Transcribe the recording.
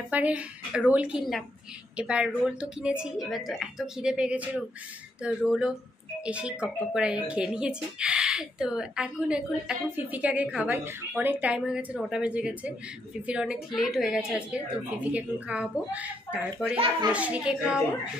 তারপরে রোল কিনলাম, এবার রোল তো কিনেছি, এবার তো এত খিদে পেয়ে গেছিলো, তো রোলও এসেই কপ কপ করে খেয়ে নিয়েছি। তো এখন এখন এখন ফিফিকে আগে খাওয়াই, অনেক টাইম হয়ে গেছে, 9টা বেজে গেছে, ফিফির অনেক লেট হয়ে গেছে আজকে। তো ফিফিকে এখন খাওয়াবো, তারপরে মিশ্রিকে খাওয়াবো।